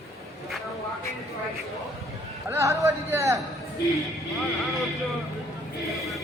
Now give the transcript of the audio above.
અરે હારું.